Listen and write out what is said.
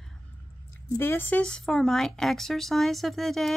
This is for my exercise of the day.